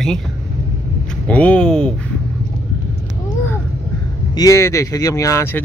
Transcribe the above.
नहीं। ओ ये देखिए जी, हम यहाँ से।